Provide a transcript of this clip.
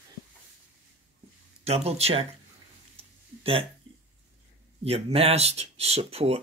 Double check that your mast support.